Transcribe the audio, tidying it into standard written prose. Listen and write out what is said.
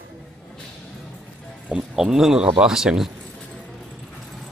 없는 건가 봐, 쟤는.